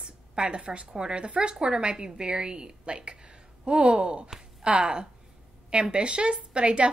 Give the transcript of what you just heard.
by the first quarter. The first quarter might be very like, oh, ambitious, but I